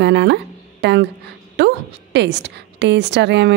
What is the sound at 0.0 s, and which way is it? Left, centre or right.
Speech, right.